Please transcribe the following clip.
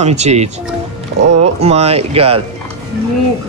Mami ce e aici? Oh my God. Nu.